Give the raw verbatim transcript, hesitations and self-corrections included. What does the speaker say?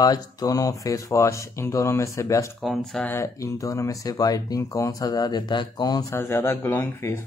आज दोनों face wash, इन दोनों में से बेस्ट कौन सा है, इन दोनों में से वाइटनिंग कौन सा ज़्यादा देता है, कौन सा ज़्यादा ग्लोइंग फेस।